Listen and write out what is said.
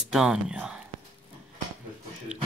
Estonia.